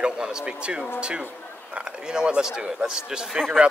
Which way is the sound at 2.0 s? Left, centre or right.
Centre.